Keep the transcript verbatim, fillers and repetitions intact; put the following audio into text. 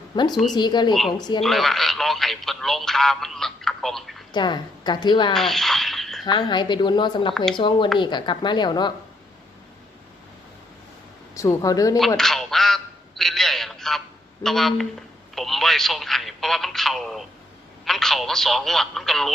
มันสูสีกับเลขของเซียนเนาะ เลยว่าเออลองให้เพิ่นลงคามันนะครับผม จ้ะก็ถือว่าห่างหายไปโดนเนาะสำหรับหวยซองงวดนี้ก็กลับมาแล้วเนาะสู่เขาเด้อในงวด มันเข้ามาเรื่อยๆล่ะครับ แต่ว่า อืม ผมไว้ส่งให้เพราะว่ามันเข้ามันเข้ามาสองงวดมันก็หลุด